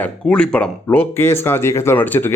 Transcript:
கூலி படம் லோகேஷ் கனகராஜ் இயக்கத்தில் நடிச்சிட்டு.